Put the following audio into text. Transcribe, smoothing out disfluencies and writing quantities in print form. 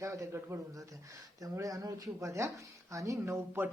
काय होत्या, गडबड होऊन जाते. त्यामुळे अनोळखी उपाध्या आणि नऊपट.